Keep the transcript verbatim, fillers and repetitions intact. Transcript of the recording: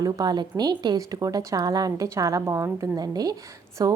పాలక్ని. Taste కూడా చాలా అంటే చాలా బాగుంటుందండి. సో.